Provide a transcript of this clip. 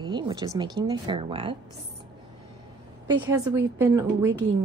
Which is making the hair wefts, because we've been wigging